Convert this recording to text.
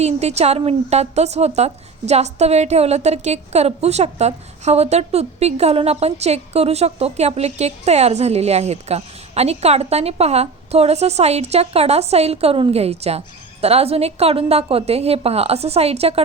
3 ते 4 मिनिटातच होतात. जास्त वेळ ठेवलं तर केक करपू शकतात. हवं तर टूथपिक घालून आपण चेक करू शकतो की आपले केक तयार झालेले आहेत का. आणि काढताना पहा, थोडंसं साईडच्या कडा सैल करून घ्यायच्या. तर अजून एक काढून दाखवते. हे पहा, असं साईडच्या कडा.